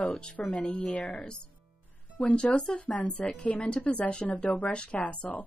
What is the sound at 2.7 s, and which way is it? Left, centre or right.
Speech, left.